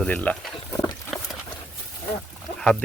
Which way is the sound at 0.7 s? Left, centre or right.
Left.